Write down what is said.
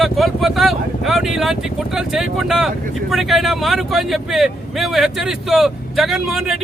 కోల్పోతావు. కాబట్టి ఇలాంటి కుట్రలు చేయకుండా ఇప్పటికైనా మానుకో అని చెప్పి మేము హెచ్చరిస్తూ జగన్మోహన్ రెడ్డి.